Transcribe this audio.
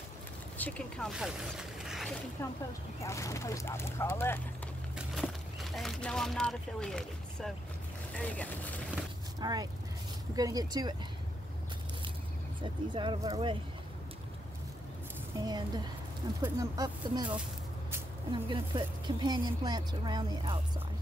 Chicken compost. Chicken compost and cow compost, I will call it. And no, I'm not affiliated, so there you go. All right, I'm going to get to it. Set these out of our way. And I'm putting them up the middle, and I'm going to put companion plants around the outside.